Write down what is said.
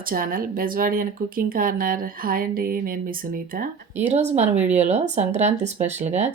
Channel Bezwadian cooking corner. Hi అండి, నేను మీ సునీత. ఈరోజు మన వీడియోలో సంక్రాంతి స్పెషల్గా